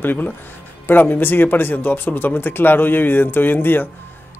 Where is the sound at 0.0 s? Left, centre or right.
Left.